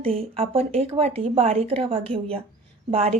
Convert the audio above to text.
आपण एक वाटी बारीक रवा घेऊया. बारीक.